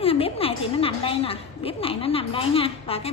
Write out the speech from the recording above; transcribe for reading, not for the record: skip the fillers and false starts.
Bếp này thì nó nằm đây nè, bếp này nó nằm đây ha, và cái.